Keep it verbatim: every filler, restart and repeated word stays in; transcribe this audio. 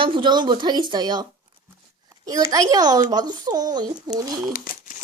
부정을 못하겠어요. 이거 딸기맛 맛없어. 이거 뭐니?